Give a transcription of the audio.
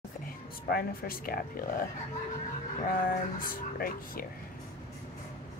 Okay, the spine of her scapula runs right here.